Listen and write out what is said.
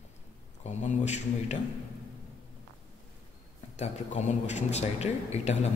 Common washroom ଏଇଟା। ତାପରେ common washroom ସାଇଡ଼୍ରେ ଏଇଟା ହେଲା।